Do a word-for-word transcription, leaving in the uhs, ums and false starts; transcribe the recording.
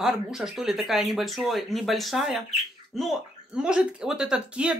Горбуша, что ли, такая небольшая, небольшая. Ну, может, вот этот кет.